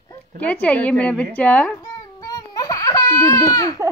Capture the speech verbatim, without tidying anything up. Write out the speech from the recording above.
क्या चाहिए मेरा बच्चा? दूध।